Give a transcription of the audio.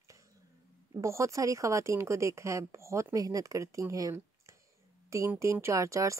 बहुत सारी ख़वातीन को देखा है, बहुत मेहनत करती हैं, 3-3 4-4।